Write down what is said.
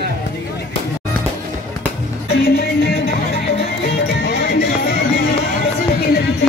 (no speech)